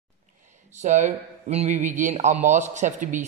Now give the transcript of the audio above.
So when we begin, our masks have to be